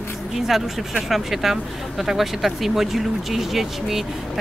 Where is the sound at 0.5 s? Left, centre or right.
Centre.